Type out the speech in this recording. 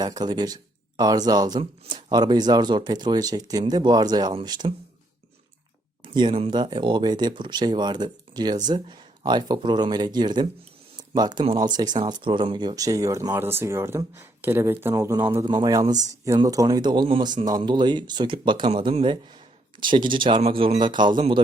Alakalı bir arıza aldım. Arabayı zar zor petrole çektiğimde bu arızayı almıştım. Yanımda OBD şey vardı, cihazı. Alfa programıyla girdim. Baktım 1686 programı şey gördüm, arızası gördüm. Kelebekten olduğunu anladım ama yalnız yanımda tornavida olmamasından dolayı söküp bakamadım ve çekici çağırmak zorunda kaldım. Bu da